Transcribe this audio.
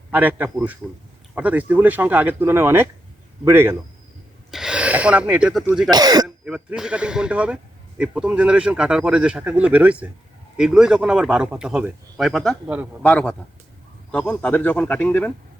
আর একটা পুরুষ ফুল, অর্থাৎ স্ত্রী ফুলের সংখ্যা আগের তুলনায় অনেক বেড়ে গেল। এখন আপনি এটা তো 2G cutting করেন, এবার 3G cutting কোনটা হবে? এই প্রথম জেনারেশন কাটার পরে যে শাখাগুলো বের হয়েছে এগুলোই যখন আবার 12 পাতা হবে, কয় পাতা? 12 পাতা, তখন তাদের যখন কাটিং দেবেন।